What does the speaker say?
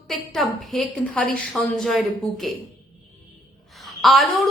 প্রত্যেকটা ভেকধারী সঞ্জয়ের বুকে। আলোর।